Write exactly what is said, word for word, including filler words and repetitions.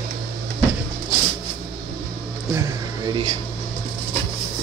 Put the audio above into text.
Alrighty.